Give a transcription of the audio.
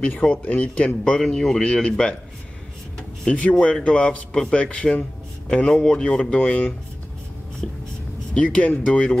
Be hot and it can burn you really bad. If you wear gloves, protection, and know what you're doing, you can do it.